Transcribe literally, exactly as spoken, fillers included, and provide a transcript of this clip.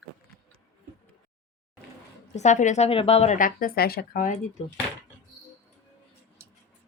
তো সাফিরা সাফিরা বাবারা ডাকতেছে, আইসা খাওয়াই দিত।